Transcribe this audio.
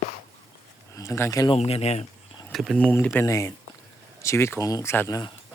ต้องการแค่ร่มแค่นี้คือเป็นมุมที่เป็นใน ชีวิตของสัตว์นะ